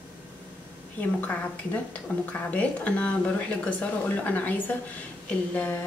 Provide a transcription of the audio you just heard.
هي مكعب كده، بتبقى مكعبات. أنا بروح للجزار وأقول له أنا عايزه.